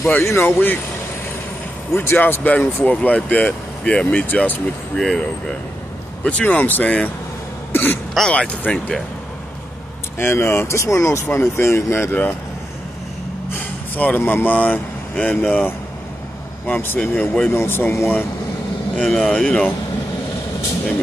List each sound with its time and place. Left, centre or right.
0.0 s speech: left
2.0 s speech: left
4.9 s speech: centre; by 8.0 s left
8.1 s speech: centre
10.1 s speech: left
13.6 s speech: centre
18.9 s speech: centre
19.3 s speech: centre